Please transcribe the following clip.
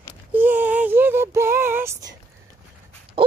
Yeah, you're the best.